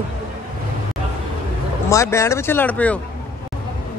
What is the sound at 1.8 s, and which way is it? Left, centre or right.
Speech, centre.